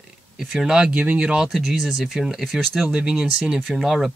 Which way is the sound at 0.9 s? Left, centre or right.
Right.